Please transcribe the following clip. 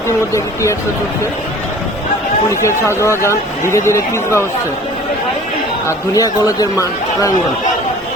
ইতিমধ্যে একটি টিয়ার চলছে, পুলিশের সাজোয়া যান ধীরে ধীরে পিছপা হচ্ছে। আর ধুনিয়া কলেজের মাঠ প্রাঙ্গণ।